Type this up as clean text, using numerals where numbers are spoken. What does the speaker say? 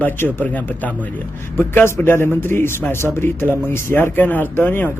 Baca perenggan pertama dia. Bekas Perdana Menteri Ismail Sabri telah mengisytiharkan hartanya.